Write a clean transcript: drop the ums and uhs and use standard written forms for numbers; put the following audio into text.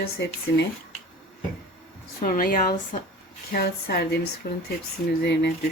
Hepsini. Sonra yağlı kağıt serdiğimiz fırın tepsisinin üzerine.